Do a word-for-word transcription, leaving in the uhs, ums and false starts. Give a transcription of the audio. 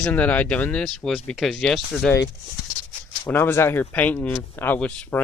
Reason that I done this was because yesterday when I was out here painting, I was spraying.